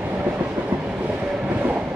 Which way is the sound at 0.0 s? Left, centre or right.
Right.